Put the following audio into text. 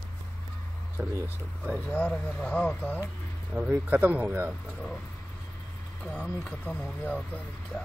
चलिए सर, औजार अगर रहा होता अभी ख़त्म हो गया होता तो काम ही ख़त्म हो गया होता। क्या।